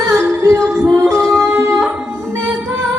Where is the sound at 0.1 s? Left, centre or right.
Right.